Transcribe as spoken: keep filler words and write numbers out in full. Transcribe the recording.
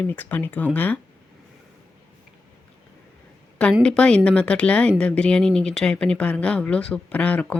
Mix பண்ணிக்கோங்க. கண்டிப்பாக இந்த மெத்தடில் இந்த பிரியாணி நீங்கள் ட்ரை பண்ணி பாருங்கள், அவ்வளோ சூப்பராக இருக்கும்.